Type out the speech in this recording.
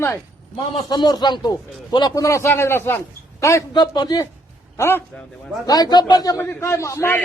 नाही मामा, समोर सांगतो तुला, कुणाला सांगायला सांग. काय गप्प म्हणजे? हा, काय गप्प म्हणजे काय?